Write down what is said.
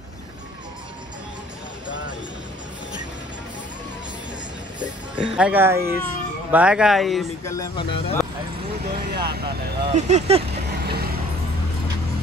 Bye guys, bye guys. निकल रहे हैं बनारस।